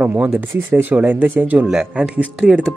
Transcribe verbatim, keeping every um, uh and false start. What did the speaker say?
அந்த டிசீஸ் ரேஷியோல எந்த சேஞ்சும் இல்லை. அண்ட் ஹிஸ்டரி எடுத்து.